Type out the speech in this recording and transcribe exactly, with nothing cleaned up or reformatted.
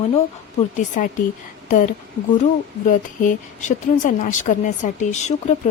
मनोपूर्तीसाठी, तर गुरुव्रत हे शत्रूंचा नाश करण्यासाठी, शुक्र.